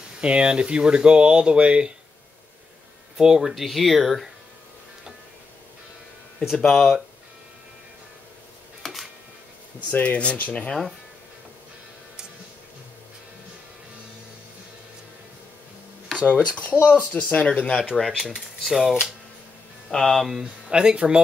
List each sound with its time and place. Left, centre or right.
0.2 s speech: right
3.2 s speech: centre
6.5 s speech: centre
8.8 s a sound: centre
9.8 s speech: left
16.3 s speech: left
17.9 s speech: centre
19.9 s speech: centre
20.2 s speech: centre
20.7 s speech: centre